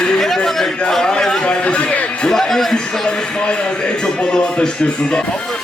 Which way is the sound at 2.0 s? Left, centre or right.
Centre.